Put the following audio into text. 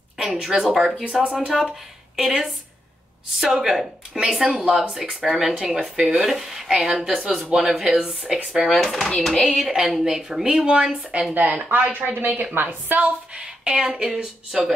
And drizzle barbecue sauce on top. It is so good. Mason loves experimenting with food, and this was one of his experiments that he made and made for me once, and then I tried to make it myself, and it is so good.